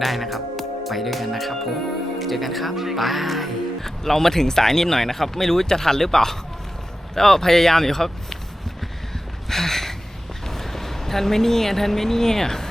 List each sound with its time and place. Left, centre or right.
0.0 s speech: centre
3.8 s speech: centre
9.5 s a sound: centre
10.4 s speech: centre